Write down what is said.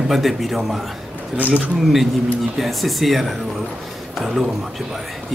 ပတ်သက်ပြီးတော့မှ ကျွန်တော်လုပ်ထုံးနဲ့ညီမညီပြန်စစ်ဆေးရတာတော့ ကျွန်တော်လုပ်ရမှာဖြစ်ပါတယ်။